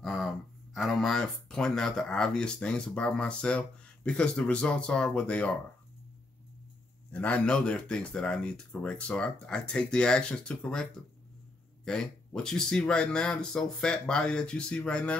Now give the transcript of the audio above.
I don't mind pointing out the obvious things about myself because the results are what they are. And I know there are things that I need to correct, so I take the actions to correct them. Okay? What you see right now, this old fat body that you see right now,